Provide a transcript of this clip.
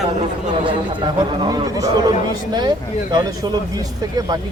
এখন উনি যদি 16-20 নেয়, তাহলে 16-20 থেকে বাকি।